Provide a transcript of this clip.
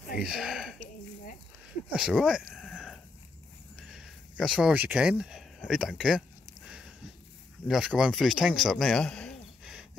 That's all right. Go as far as you can. He don't care. You have to go home and fill his tanks up now.